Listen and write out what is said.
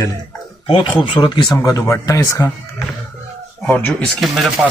बहुत खूबसूरत किस्म का दुपट्टा है इसका। और जो इसके मेरे पास।